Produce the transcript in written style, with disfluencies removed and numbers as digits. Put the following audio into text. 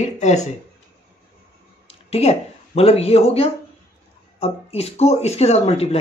ऐसे, ठीक है, मतलब ये हो गया। अब इसको इसके साथ मल्टीप्लाई।